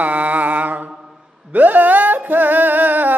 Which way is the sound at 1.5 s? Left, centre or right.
Right.